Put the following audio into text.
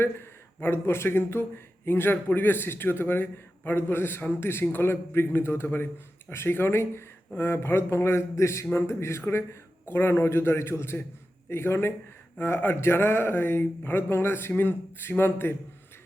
ভারতবর্ষে কিন্তু হিংসার পরিবেশ সৃষ্টি হতে পারে, ভারতবর্ষের শান্তি শৃঙ্খলা বিঘ্নিত হতে পারে। আর সেই কারণেই ভারত বাংলাদেশ সীমান্তে বিশেষ করে কড়া নজরদারি চলছে এই কারণে। আর যারা এই ভারত বাংলাদেশ সীমান্তে।